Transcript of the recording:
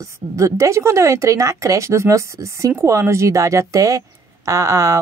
Desde quando eu entrei na creche, dos meus 5 anos de idade até